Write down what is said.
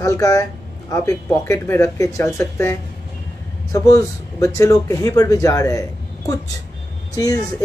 हल्का है, आप एक पॉकेट में रख के चल सकते हैं। सपोज़ बच्चे लोग कहीं पर भी जा रहे हैं, कुछ चीज़।